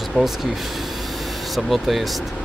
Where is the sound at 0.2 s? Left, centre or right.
Right.